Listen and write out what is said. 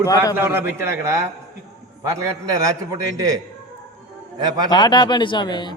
పాటలు ఎవరన్నా పెట్టారు అక్కడ? పాటలు కట్టండి రాత్రిపూట ఏంటి? పాట ఆపండి స్వామి.